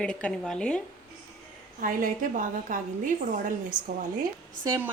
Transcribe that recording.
వేడెక్కనివ్వాలి. Oil అయితే బాగా కాగింది. ఇప్పుడు వడలు వేసుకోవాలి. సేమ్.